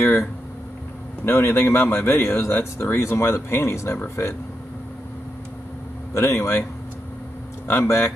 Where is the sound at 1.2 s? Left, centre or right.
Left.